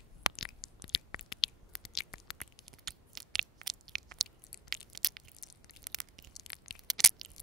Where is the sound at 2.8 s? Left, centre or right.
Right.